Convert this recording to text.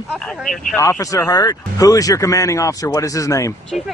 Officer Hurt. Officer Hurt. Who is your commanding officer? What is his name? Chief.